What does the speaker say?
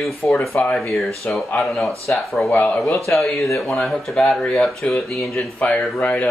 4 to 5 years, so I don't know, it sat for a while. I will tell you that when I hooked a battery up to it, the engine fired right